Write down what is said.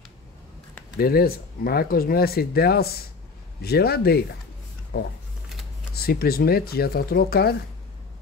Beleza? Marcos Messi 10, geladeira. Ó, simplesmente já tá trocada.